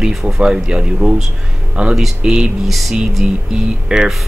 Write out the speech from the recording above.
3, 4, 5, they are the rows, and all these A, B, C, D, E, F.